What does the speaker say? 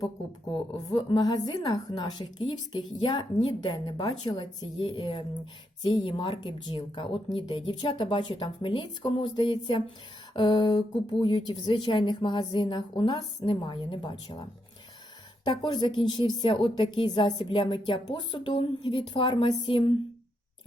Покупку. В магазинах наших київських я ніде не бачила цієї марки "Бджілка". От ніде. Дівчата, бачу, там в Хмельницькому, здається, купують в звичайних магазинах. У нас немає, не бачила. Також закінчився от такий засіб для миття посуду від Фармасі.